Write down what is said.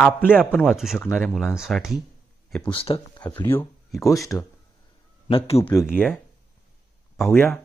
आपले आपण वाचू शकणाऱ्या मुलांसाठी हे पुस्तक, हा व्हिडिओ, ही गोष्ट नक्की उपयोगी आहे. पाहूया.